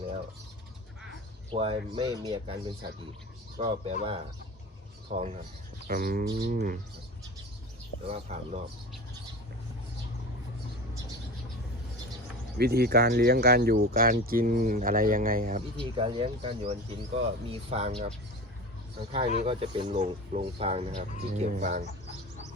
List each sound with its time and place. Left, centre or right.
1.5 s speech: right
3.6 s speech: right
8.0 s speech: right
12.5 s speech: right
15.8 s speech: centre
19.1 s speech: right